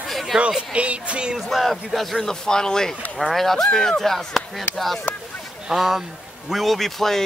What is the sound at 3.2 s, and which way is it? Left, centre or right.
Speech, centre.